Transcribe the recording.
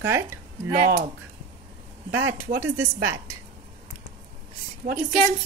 Cut log. Bat. What is this bat? What is this?